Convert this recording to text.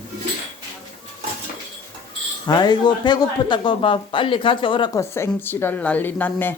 아이고 배고프다고 막 빨리 가져오라고 생지랄 난리 났네.